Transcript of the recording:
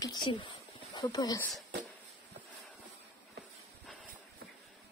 Пиксель FPS.